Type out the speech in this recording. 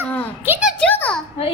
కింద చూడు.